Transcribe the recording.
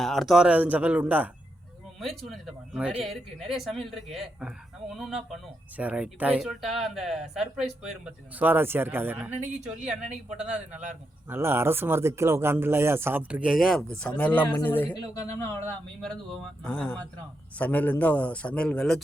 அடுத்த வாரம் எதுவும் சமையல் உண்டா? முயற்சி பண்ணு சித்தப்பா. இன்னும் நிறைய இருக்கு, நிறைய சமையல் இருக்கு. நம்ம ஒண்ணு ஒண்ணா பண்ணுவோம். சரி, ரைட். இப்போ சொல்லிட்டா அந்த சர்ப்ரைஸ் போயிரும் பாத்துக்கோங்க. சுவாரஸ்யம் இருக்காது என்ன? அன்னன்னைக்கு சொல்லி அன்னன்னைக்கு போட்டாதான் அது நல்லா இருக்கும். நல்லா அரச மரத்துக்கு கீழே உட்காந்துலையா சாப்பிட்ருக்கீங்க, சமையல்லாம் பண்ணி. கீழே உட்காந்தோம்னா அவ்வளவுதான், மெய் மறந்து போவோம். நம்ம மாத்திரம். சமையல் இருந்தால் சமையல் வெள்ளை.